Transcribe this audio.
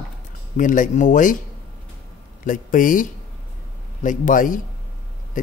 មានលេខ1លេខ2លេខ3។